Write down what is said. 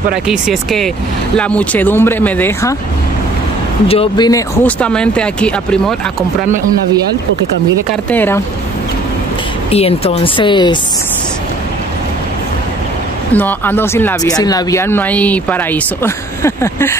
Por aquí, si es que la muchedumbre me deja. Yo vine justamente aquí a Primor a comprarme un labial porque cambié de cartera y entonces no ando sin labial. Sin labial no hay paraíso.